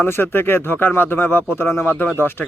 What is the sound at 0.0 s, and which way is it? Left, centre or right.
Speech, left.